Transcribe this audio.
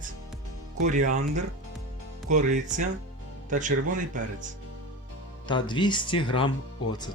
Коріандр, кориця та червоний перець та 200 грам оцету.